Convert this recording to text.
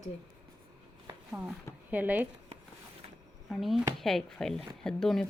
हां, ह्याला एक आणि ह्या एक फाईल, ह्या दोन्ही.